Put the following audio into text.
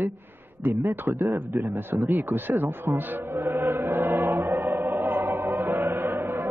Des maîtres d'œuvre de la maçonnerie écossaise en France.